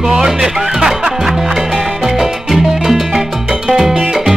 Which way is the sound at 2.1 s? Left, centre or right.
Centre.